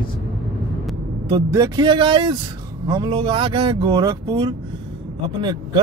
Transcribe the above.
तो देखिए गाइस, हम लोग आ गए गोरखपुर अपने।